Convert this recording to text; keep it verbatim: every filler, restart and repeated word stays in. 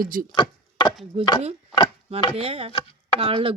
గుజ్జు గుజ్జు మనకి కాళ్ళ.